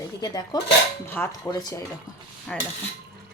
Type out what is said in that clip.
এদিকে দেখো ভাত করেছে, এই দেখো, আর দেখো।